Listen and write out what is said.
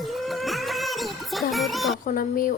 দেখো, তখন আমি।